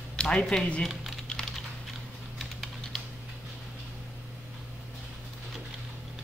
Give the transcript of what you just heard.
My page.